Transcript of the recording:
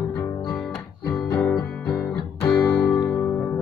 (no speech)